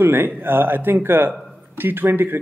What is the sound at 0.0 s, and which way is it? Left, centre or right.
Speech, right.